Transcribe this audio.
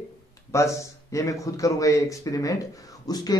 बस ये मैं खुद करूंगा ये एक्सपेरिमेंट। उसके।